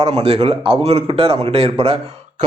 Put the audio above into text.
மனிதர்கள், அவங்கக்கிட்ட நம்மக்கிட்ட ஏற்பட.